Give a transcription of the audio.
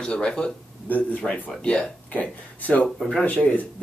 The right foot? This right foot. Yeah. Okay. So what I'm trying to show you is.